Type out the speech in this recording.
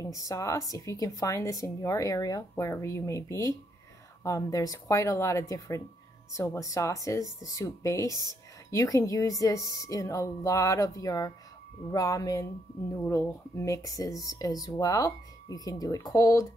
Sauce. If you can find this in your area, wherever you may be, there's quite a lot of different soba sauces, the soup base. You can use this in a lot of your ramen noodle mixes as well. You can do it cold.